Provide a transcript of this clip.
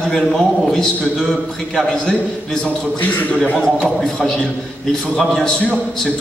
Annuellement, au risque de précariser les entreprises et de les rendre encore plus fragiles. Et il faudra bien sûr, c'est